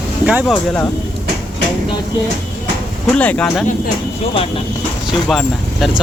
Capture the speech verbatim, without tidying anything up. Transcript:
काय भाव गेला? चौदाशे. कुठला आहे कांदा? शिवबांना. शिवबांना. तर.